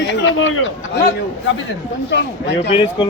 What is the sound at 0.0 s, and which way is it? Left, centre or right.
Speech, left.